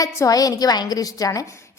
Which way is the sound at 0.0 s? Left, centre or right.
Left.